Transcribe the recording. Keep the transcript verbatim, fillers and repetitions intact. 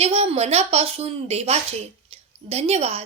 तेव्हा मनापासून देवाचे धन्यवाद.